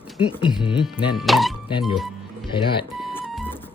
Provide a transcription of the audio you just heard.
อื้อหือแน่นแน่นแน่นอยู่ใช้ได้